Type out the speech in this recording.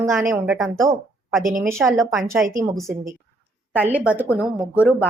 గానే ఉండటంతో 10 నిమిషాల్లో పంచాయితీ ముగిసింది. తల్లి బతుకును ముగ్గురూ.